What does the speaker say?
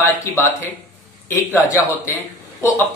बार की बात है, एक राजा होते हैं, वो।